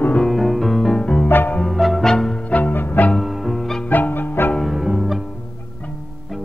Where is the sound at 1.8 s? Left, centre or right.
Centre.